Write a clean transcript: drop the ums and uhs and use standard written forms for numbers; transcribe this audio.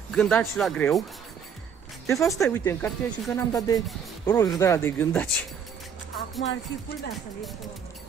Gândaci la greu. De fapt, stai, uite, în cartier aici încă n-am dat de roller de alea de gândaci. Acum ar fi culmea să le iei cu.